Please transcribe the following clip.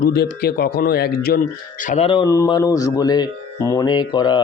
গুরুদেবকে কখনো একজন সাধারণ মানুষ বলে মনে করা।